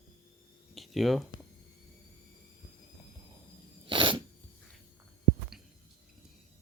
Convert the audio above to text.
Gidiyor.